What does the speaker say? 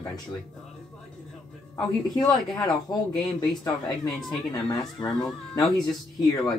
Eventually. Oh, he like had a whole game based off Eggman taking that Master Emerald. Now he's just here like.